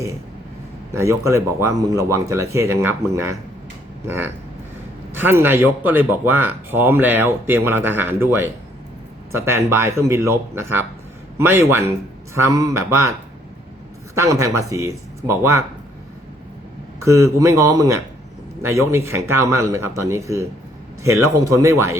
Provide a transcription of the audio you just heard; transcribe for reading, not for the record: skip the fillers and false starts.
นายกก็เลยบอกว่ามึงระวังจระเข้จะงับมึงนะ นะฮะ ท่านนายกก็เลยบอกว่าพร้อมแล้วเตรียมกำลังทหารด้วย standby เครื่องบินรบนะครับ ไม่หวั่นทรัมป์แบบว่า ตั้งกำแพงภาษีบอกว่า คือกูไม่ง้อมึงอะ่ะ นายกนี่แข็งก้าวมากเลยนะครับ ตอนนี้คือเห็นแล้วคงทนไม่ไหว